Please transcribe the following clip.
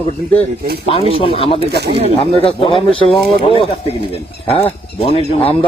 Permission আমাদের কাছ থেকে নেবেন। আপনার কাছ থেকে পারমিশন লন লাগবো। বনের কাছ থেকে নেবেন। হ্যাঁ, বনের জন্য। আমরা।